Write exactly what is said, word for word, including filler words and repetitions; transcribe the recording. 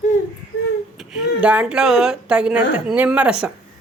దాంట్లో తగినంత నిమ్మరసం.